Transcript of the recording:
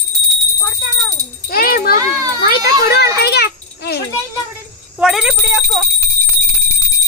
ಏ ಮೋಹಿತ, ಕೊಡು ಅವ್ನ್ ಕೈಗೆ. ಹೊಡಿರಿ ಬಿಡಿ ಅಪ್ಪು.